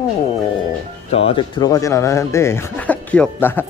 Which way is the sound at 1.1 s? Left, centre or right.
Left.